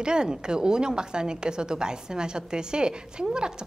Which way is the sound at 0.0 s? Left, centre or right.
Right.